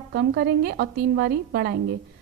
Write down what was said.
कम करेंगे और 3 बारी बढ़ाएंगे।